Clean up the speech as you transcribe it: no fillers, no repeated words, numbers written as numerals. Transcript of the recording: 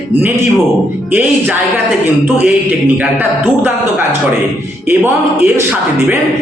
নেটিভো, এই জায়গাতে কিন্তু এই টেকনিক্যালটা দুর্দান্ত কাজ করে। এবং এর সাথে দিবেন